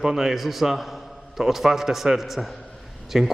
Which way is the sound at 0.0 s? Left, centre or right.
Centre.